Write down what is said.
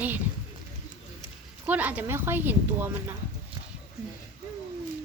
คนอาจจะไม่ค่อยเห็นตัวมันนะ